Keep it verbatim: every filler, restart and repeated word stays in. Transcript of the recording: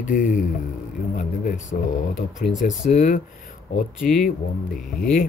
이런 거 안 된다 했어. The princess 어찌 warmly.